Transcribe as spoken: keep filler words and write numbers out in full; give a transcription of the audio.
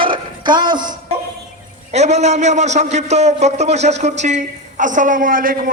কাজ এ বলে আমি আমার সংক্ষিপ্ত বক্তব্য শেষ করছি। আসসালামু আলাইকুম।